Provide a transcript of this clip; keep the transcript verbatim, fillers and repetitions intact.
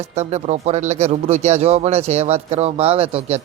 તમને પ્રોપર એટલે કે રૂબરૂ ત્યાં જોવા મળે છે એ વાત કરવામાં આવે તો કે.